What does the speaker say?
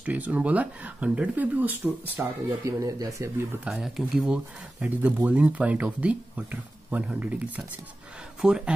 उन्होंने बोला 100 पे भी वो स्टार्ट हो जाती है, मैंने जैसे अभी बताया, क्योंकि वो that is the boiling point of the water 100 degree Celsius. For.